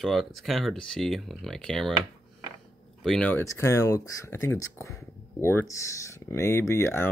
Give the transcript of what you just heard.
Rock. It's kind of hard to see with my camera, but you know, it's kind of looks, I think it's quartz, maybe. I